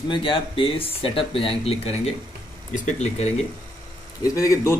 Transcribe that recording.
इसमें क्या है, पेज सेटअप पे जाएंगे, क्लिक करेंगे, इस पर क्लिक करेंगे। इसमें देखिए दो